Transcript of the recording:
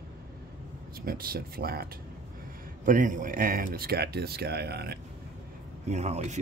It's meant to sit flat. But anyway, and it's got this guy on it. You know how we feel.